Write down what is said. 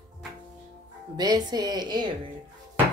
Best head ever.